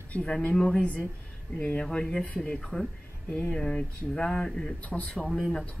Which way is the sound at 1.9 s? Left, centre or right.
Centre.